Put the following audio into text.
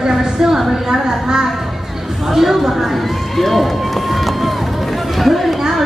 We're still not breaking out of that pack. Still behind. Still. Good now.